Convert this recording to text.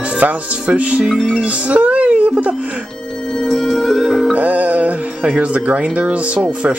Fast fishies. Here's the grinders, soul fish.